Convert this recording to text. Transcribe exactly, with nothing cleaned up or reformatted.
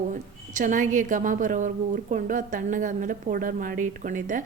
ಚೆನ್ನಾಗಿ ಘಮ ಬರೋವರೆಗೂ ಹುರ್ಕೊಂಡು ಅದು ತಣ್ಣಗಾದ್ಮೇಲೆ ಪೌಡರ್ ಮಾಡಿ ಇಟ್ಕೊಂಡಿದ್ದೆ.